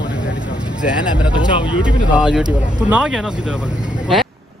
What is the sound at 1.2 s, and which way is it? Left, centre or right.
Speech, centre.